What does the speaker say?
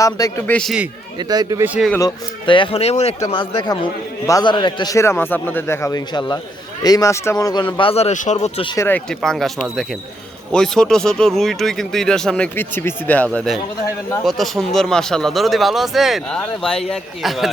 দামটা একটু বেশি, এটা একটু বেশি হয়ে গেল। তো এখন এমন একটা মাছ দেখামু, বাজারের একটা সেরা মাছ আপনাদের দেখাবো ইনশাল্লাহ। এই মাছটা মনে করেন বাজারের সর্বোচ্চ সেরা একটি পাঙ্গাস মাছ। দেখেন ওই ছোট ছোট রুই টুই কিন্তু এটার সামনে পিচ্ছি পিচ্ছি দেখা যায়। দেখেন কত সুন্দর মাশাল্লাহ। দরদি ভালো আছেন? আরে ভাই, কি।